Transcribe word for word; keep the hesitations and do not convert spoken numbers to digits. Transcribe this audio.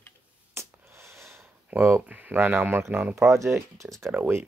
Well, right now I'm working on a project. Just gotta wait.